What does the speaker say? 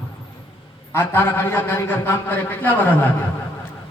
આ તારા કડિયા કારીગર કામ કરે, કેટલા વર્ષ લાગે?